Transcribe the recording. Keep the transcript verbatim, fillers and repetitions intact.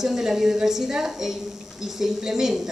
De la biodiversidad e, y se implementa.